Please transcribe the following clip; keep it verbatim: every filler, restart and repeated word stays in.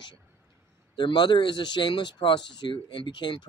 Their mother is a shameless prostitute and became